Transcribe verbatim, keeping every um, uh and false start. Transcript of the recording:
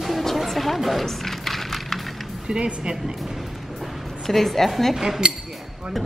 Get a chance to have those. Today's ethnic. Today's ethnic? Ethnic, yeah.